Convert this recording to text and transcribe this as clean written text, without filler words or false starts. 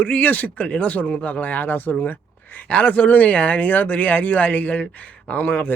பெரிய சிக்கல். என்ன சொல்லுங்கள் பார்க்கலாம், யாராவது சொல்லுங்கள், யாரா சொல்லுங்க. நீங்கள் தான் பெரிய அறிவாளிகள். ஆமாம்.